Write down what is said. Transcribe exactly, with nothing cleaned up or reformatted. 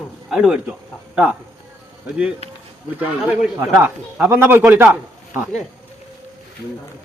അതുകൊണ്ട് മേടിച്ചോ ട്ടാ. അജി വിളിച്ചാൽ മതി. ആ, ട്ടാ. അപ്പൊ എന്നാ പോയിക്കോളിട്ടാ. ആ. പിന്നെ.